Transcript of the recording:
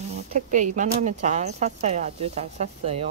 택배 이만하면 잘 샀어요. 아주 잘 샀어요.